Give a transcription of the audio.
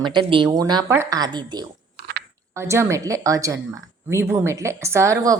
એટલે દેવોના પણ આદિદેવ. અજમ એટલે અજન્મા, વિભુમ એટલે સર્વ.